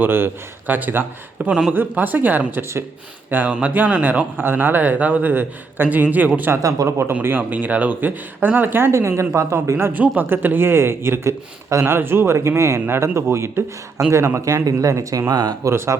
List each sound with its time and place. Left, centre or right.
0.0 s a man's voice: right
1.5 s a man's voice: centre
1.7 s a man's voice: right
4.4 s a man's voice: right
6.6 s speech: right
6.8 s speech: right
9.9 s speech: right
15.3 s speech: right
15.6 s speech: right